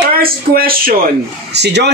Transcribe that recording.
First question. Si